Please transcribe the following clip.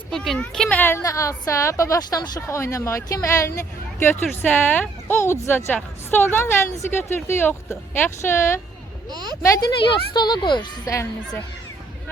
Bugün kim əlini alsa, başlamışıq oynamağa. Kim əlini götürsə, o uduzacaq. Stoldan əlinizi götürdü yoxdur. Yaxşı? Mədinə yox, stola qoyursunuz əlinizi.